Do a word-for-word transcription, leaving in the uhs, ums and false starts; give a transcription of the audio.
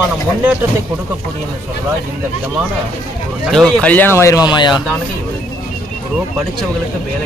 முன்னேற்றத்தை கொடுக்கக்கூடியன்னு சொல்லலாம். இந்த விதமான ஒரு கல்யாணம் ஆயிருமாமாயா? இவர் ஒரு படித்தவங்களுக்கு வேலை.